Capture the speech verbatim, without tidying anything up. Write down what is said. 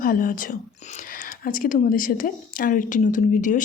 ভালো আছো। আজকে তোমাদের সাথে আরও একটি নতুন ভিডিও।